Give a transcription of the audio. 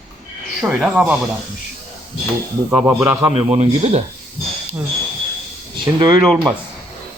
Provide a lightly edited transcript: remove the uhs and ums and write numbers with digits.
Şöyle kaba bırakmış. Bu kaba bırakamıyorum onun gibi de. Evet. Şimdi öyle olmaz.